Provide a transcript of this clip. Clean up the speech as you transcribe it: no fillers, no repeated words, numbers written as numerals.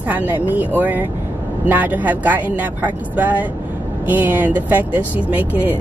Time that me or Nydra have gotten that parking spot, and the fact that she's making it